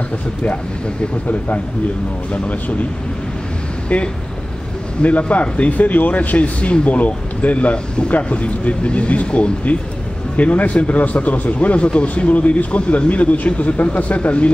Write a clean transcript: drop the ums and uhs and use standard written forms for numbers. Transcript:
47 anni, perché questa è l'età in cui l'hanno messo lì, e nella parte inferiore c'è il simbolo del ducato degli Visconti, che non è sempre stato lo stesso. Quello è stato il simbolo dei Visconti dal 1277 al